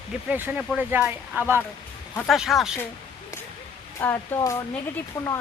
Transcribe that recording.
ডিপ্রেশনে পড়ে যায়, আবার হতাশা আসে। তো নেগেটিভ কোনো।